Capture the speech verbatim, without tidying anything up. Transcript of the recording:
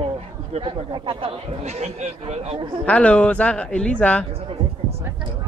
Hallo, Sarah, Elisa.